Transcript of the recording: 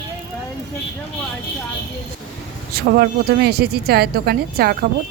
সবার প্রথমে এসেছি চায়ের দোকানে, চা খাবো।